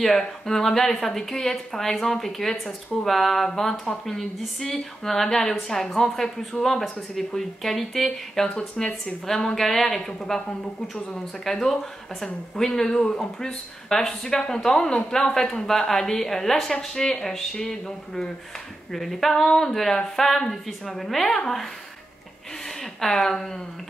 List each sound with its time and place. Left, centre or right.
0.0 s speech: centre
8.5 s speech: left
9.0 s speech: centre
22.9 s speech: centre